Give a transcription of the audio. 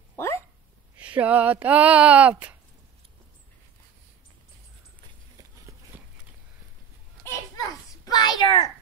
What? Shut up! It's the spider!